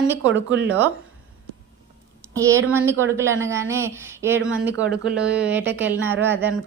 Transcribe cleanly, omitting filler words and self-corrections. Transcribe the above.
మంది కొడుకుల్లో 7 మంది కొడుకులు అనగానే 7 మంది కొడుకులు వేటకెళ్ళినారు అది.